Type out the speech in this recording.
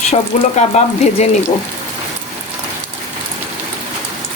সবগুলো কাবাব ভেজে নিব।